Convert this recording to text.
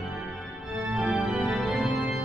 (no speech)